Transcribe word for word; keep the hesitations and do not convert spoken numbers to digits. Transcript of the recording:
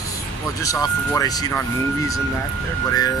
Well, just off of what I seen on movies and that there, but uh,